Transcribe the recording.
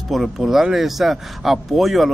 Por darle ese apoyo a los